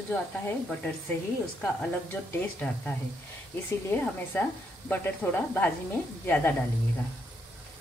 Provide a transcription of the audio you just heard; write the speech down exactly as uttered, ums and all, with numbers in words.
जो आता है बटर से ही उसका अलग जो टेस्ट आता है, इसीलिए हमेशा बटर थोड़ा भाजी में ज़्यादा डालिएगा।